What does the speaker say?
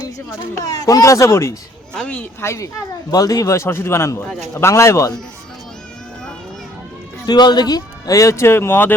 কোন ক্লাসে পড়িস? আমি ফাইভে। বল দেখি, সরস্বতী বানান বল, বাংলায় বল। তুই বল দেখি। এই হচ্ছে মহাদেব।